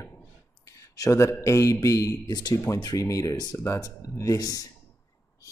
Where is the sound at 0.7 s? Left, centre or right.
Left.